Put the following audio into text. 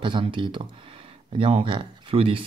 Appesantito. Vediamo che è fluidissimo.